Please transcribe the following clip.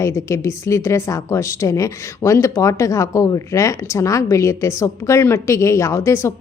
ಇದಕ್ಕೆ ಬಿಸಿಲಿದ್ರೆ ಸಾಕು ಅಷ್ಟೇ. ಒಂದು ಪಾಟಿಗೆ ಹಾಕೋಬಿಟ್ರೆ ಚೆನ್ನಾಗಿ ಬೆಳೆಯುತ್ತೆ. ಸೊಪ್ಪುಗಳ ಮಟ್ಟಿಗೆ ಯಾವುದೇ ಸೊಪ್ಪು.